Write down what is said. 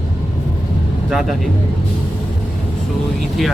जात आहे. सो इथे.